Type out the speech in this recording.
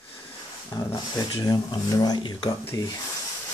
Out of that bedroom on the right you've got the